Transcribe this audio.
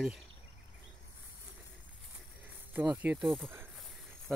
Então aqui eu estou.